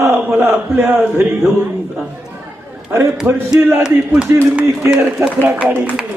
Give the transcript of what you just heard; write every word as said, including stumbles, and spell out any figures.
मला आपल्या घरी घेऊन जा. अरे, फरशी लादी पुशील मी, केर कचरा काढील मी.